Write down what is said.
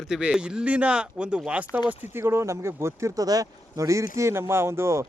ಇರ್ತೀವಿ. ಇಲ್ಲಿನ ಒಂದು ವಾಸ್ತವ ಸ್ಥಿತಿಗಳು ನಮಗೆ ಗೊತ್ತಿರ್ತದೆ ನೋಡಿ. ಈ ರೀತಿ ನಮ್ಮ ಒಂದು.